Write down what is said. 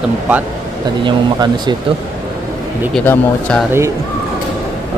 Tempat tadinya mau makan di situ, jadi kita mau cari.